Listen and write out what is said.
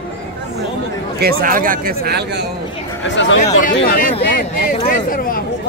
Que salga, que salga. Oh. Esas son cortinas.